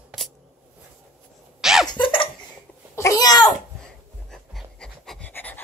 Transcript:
No!